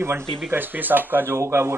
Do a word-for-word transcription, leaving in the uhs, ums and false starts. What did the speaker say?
One T B का space आपका जो होगा वो।